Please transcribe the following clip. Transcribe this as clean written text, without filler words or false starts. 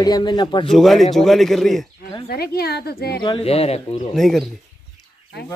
जुगाली जुगाली कर रही है? जहर है पूरो। नहीं कर रही।